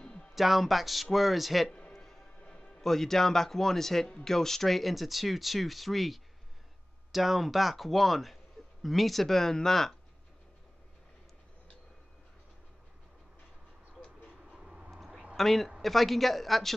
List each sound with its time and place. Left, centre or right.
0.0 s music: centre
0.3 s speech: centre
1.7 s music: centre
2.4 s music: left
2.8 s a man's voice: centre
14.6 s a sound: centre
15.3 s a man's voice: centre